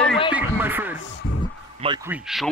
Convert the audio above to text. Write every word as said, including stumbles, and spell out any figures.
Very thick, my friend. My queen, show.